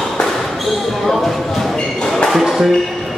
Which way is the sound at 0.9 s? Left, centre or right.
Centre.